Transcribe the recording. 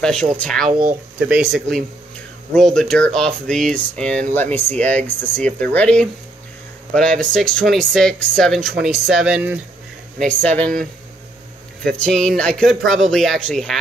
Special towel to basically roll the dirt off of these and let me see eggs to see if they're ready. But I have a 626, 727, and a 715. I could probably actually hatch.